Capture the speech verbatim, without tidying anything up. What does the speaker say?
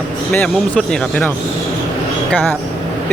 แม่มุมสุดนี่ครับพี่น้อง กะ